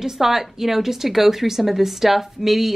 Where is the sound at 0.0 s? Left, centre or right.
Centre.